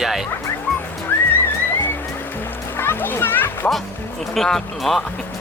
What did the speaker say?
ญ่ เหมาะ เหมาะ